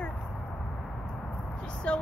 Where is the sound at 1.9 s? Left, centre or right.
Left.